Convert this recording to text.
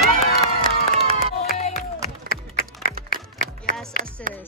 Yes, assist.